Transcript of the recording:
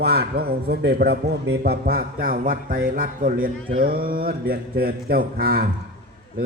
วาทขององค์สมเด็จพระผู้มีพระภาคเจ้าวัดไตรรัตน์ก็เรียนเชิญเรียนเชิญเจ้าค่ะ หรือ